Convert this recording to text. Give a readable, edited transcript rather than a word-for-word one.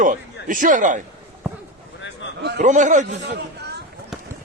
Еще играй. Рома, играй.